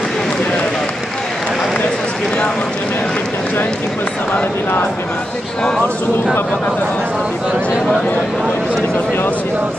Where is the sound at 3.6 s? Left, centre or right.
Left.